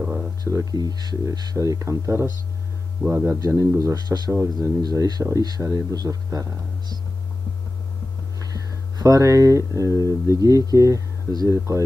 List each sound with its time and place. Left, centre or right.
0.4 s speech: right
4.8 s speech: right
8.4 s speech: right